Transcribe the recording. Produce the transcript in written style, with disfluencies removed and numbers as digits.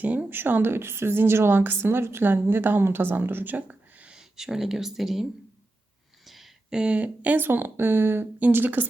Şu anda ütüsüz zincir olan kısımlar ütülendiğinde daha muntazam duracak. Şöyle göstereyim. En son incili kısmı.